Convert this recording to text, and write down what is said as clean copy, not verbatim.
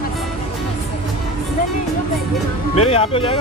मेरे यहाँ पे हो जाएगा।